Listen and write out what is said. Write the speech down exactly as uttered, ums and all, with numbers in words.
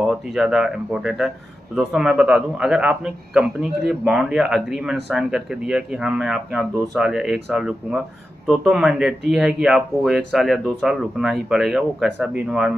बहुत ही ज़्यादा इंपॉर्टेंट है। तो दोस्तों मैं बता दूं, अगर आपने कंपनी के लिए बॉन्ड या अग्रीमेंट साइन करके दिया कि हाँ मैं आपके यहाँ दो साल या एक साल रुकूंगा, तो तो मैंडेटरी है कि आपको वो एक साल या दो साल रुकना ही पड़ेगा, वो कैसा भी इन्वायरमेंट।